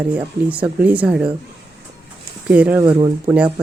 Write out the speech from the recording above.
आपली सगळी झाडं केरळवरून पुण्यापर्यंत.